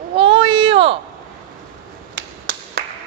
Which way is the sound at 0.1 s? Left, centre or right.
Right.